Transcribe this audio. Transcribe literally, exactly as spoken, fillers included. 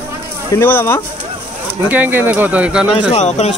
కిందికి పోదామా? ఇంకేం కిందకి పోతావు? ఇక్కడ నుంచి. ఒక్క నిమిషం.